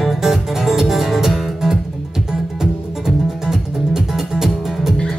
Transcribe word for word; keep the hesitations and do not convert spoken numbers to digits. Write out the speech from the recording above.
(no speech)